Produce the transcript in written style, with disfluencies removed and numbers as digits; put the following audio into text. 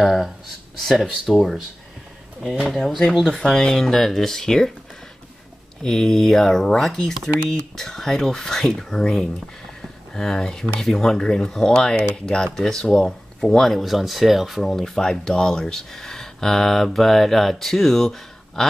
Set of stores. And I was able to find this here, a Rocky 3 title fight ring. You may be wondering why I got this. Well, for one, it was on sale for only $5. But two,